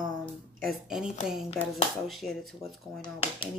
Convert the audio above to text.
as anything that is associated to what's going on with any.